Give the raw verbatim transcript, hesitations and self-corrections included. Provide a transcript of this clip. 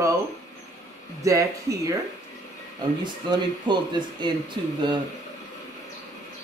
Deck here. Oh, you, let me pull this into the.